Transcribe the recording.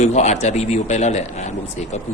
เขาอาจจะรีวิวไปแล้วแหละลุงเสกก็เพิ่ง